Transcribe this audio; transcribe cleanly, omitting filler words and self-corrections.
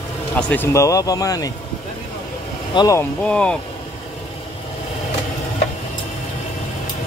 Asli Sumbawa apa mana nih? Oh, Lombok.